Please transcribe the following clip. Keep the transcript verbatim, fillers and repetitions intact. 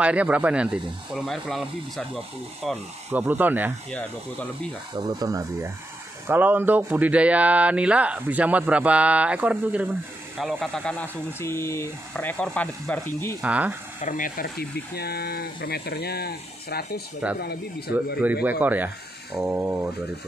Airnya berapa ini nanti ini? Volume air kurang lebih bisa dua puluh ton. dua puluh ton ya? Ya, dua puluh ton lebih lah. dua puluh ton lebih ya. Kalau untuk budidaya nila bisa muat berapa ekor itu kira-kira? Kalau katakan asumsi per ekor padat bar tinggi, ah? Per meter kubiknya, per meternya seratus, berarti kurang lebih bisa dua ribu ekor ya. Oh, dua ribu.